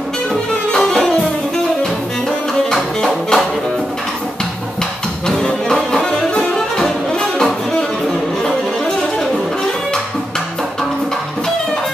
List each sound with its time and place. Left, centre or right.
0.7 s music: centre
2.7 s music: centre
5.3 s music: centre